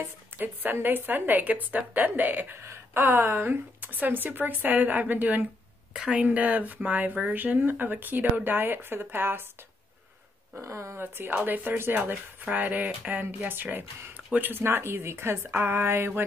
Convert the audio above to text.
It's Sunday, Sunday, get stuff done day. So I'm super excited. I've been doing kind of my version of a keto diet for the past, let's see, all day Thursday, all day Friday, and yesterday, which was not easy because I went